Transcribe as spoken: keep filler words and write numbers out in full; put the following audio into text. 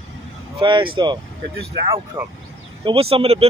You know what I mean? Facts though. Because this is the outcome. And what's some of the